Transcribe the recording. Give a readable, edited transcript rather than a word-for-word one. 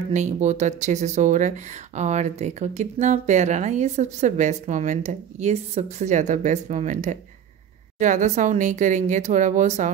नहीं, बहुत अच्छे से सो रहा है। और देखो कितना प्यारा ना, ये सबसे बेस्ट मोमेंट है, ये सबसे ज़्यादा बेस्ट मोमेंट है। ज़्यादा साउंड नहीं करेंगे, थोड़ा बहुत साउंड।